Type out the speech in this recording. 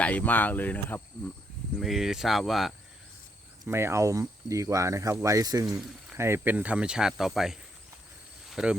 ญ่มากเลยนะครับ ไม่ทราบว่า ไม่เอาดีกว่านะครับ ไว้ซึ่งให้เป็นธรรมชาติต่อไป เริ่ม